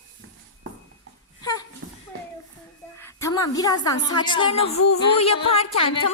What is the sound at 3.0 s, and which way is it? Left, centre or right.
A woman's voice, centre.